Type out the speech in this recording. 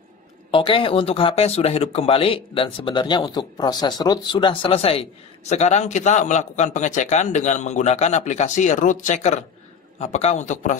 Oke, untuk HP sudah hidup kembali dan sebenarnya untuk proses root sudah selesai. Sekarang kita melakukan pengecekan dengan menggunakan aplikasi Root Checker. Apakah untuk proses